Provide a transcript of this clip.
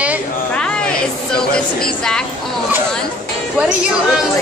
Right, it's so good to be back on. What are you